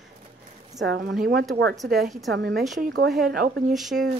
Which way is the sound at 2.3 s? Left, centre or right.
Right.